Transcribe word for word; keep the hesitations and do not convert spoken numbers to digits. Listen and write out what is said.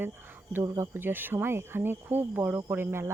দুর্গাপুজোর সময় এখানে খুব বড় করে মেলা।